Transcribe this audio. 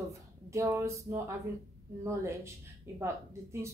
Of girls not having knowledge about the things.